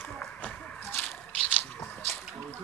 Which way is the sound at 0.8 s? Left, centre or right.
Left.